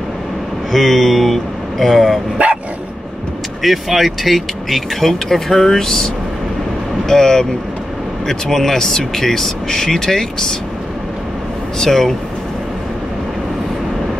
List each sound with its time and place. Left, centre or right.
0.7 s speech: centre
2.3 s dog: right
3.6 s speech: centre
11.8 s speech: centre